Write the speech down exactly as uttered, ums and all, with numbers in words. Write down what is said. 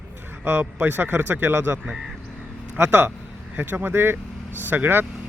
अ, पैसा खर्च केला जात नाही. आता ह्याच्यामध्ये सगळ्यात